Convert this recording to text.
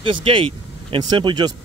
This gate and simply just